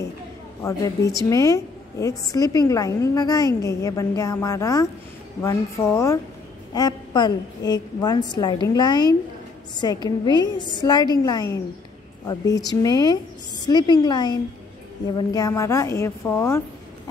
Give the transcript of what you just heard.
और फिर बीच में एक स्लीपिंग लाइन लगाएंगे। ये बन गया हमारा 1 फॉर एप्पल। एक 1 sliding line, second भी स्लाइडिंग लाइन और बीच में स्लीपिंग लाइन। ये बन गया हमारा ए फॉर।